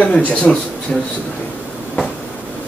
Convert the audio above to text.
재성을 쓰거든요.